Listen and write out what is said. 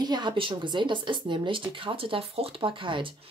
Hier habe ich schon gesehen, das ist nämlich die Karte der Fruchtbarkeit.